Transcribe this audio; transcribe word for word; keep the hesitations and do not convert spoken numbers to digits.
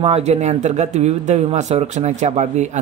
योजनेअंतर्गत विविध विमा संरक्षणाच्या बाबी.